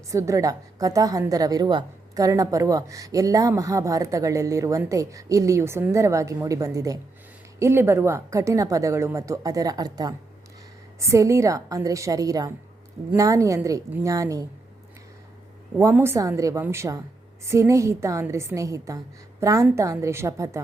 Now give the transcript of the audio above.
ಸುದೃಢ ಕಥಾಹಂದರವಿರುವ ಕರ್ಣಪರ್ವ ಎಲ್ಲ ಮಹಾಭಾರತಗಳಲ್ಲಿರುವಂತೆ ಇಲ್ಲಿಯೂ ಸುಂದರವಾಗಿ ಮೂಡಿಬಂದಿದೆ. ಇಲ್ಲಿ ಬರುವ ಕಠಿಣ ಪದಗಳು ಮತ್ತು ಅದರ ಅರ್ಥ. ಸೆಲೀರ ಅಂದರೆ ಶರೀರ, ಜ್ಞಾನಿ ಅಂದರೆ ಜ್ಞಾನಿ, ವಮುಸ ಅಂದರೆ ವಂಶ, ಸಿನೇಹಿತ ಅಂದರೆ ಸ್ನೇಹಿತ, ಪ್ರಾಂತ ಅಂದರೆ ಶಪಥ.